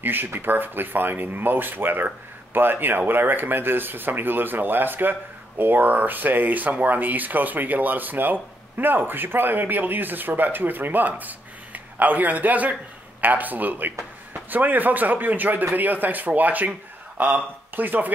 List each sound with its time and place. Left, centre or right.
0.0 s speech: right